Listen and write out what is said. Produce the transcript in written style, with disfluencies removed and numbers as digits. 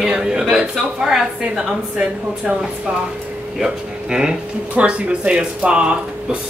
Yeah, but so far I'd say the Umstead Hotel and Spa. Yep. Mm-hmm. Of course you would say a spa.